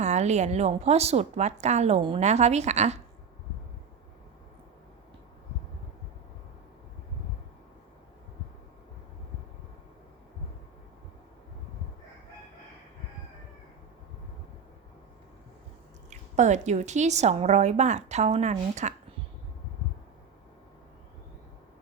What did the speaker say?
เหรียญหลวงพ่อสุดวัดกาหลงนะคะพี่ขา เปิดอยู่ที่200 บาทเท่านั้นค่ะ